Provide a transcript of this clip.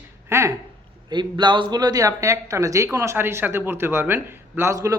হ্যাঁ, এই ব্লাউজগুলো দিয়ে আপনি একটানা যে কোনো শাড়ির সাথে পরতে পারবেন। ব্লাউজগুলো।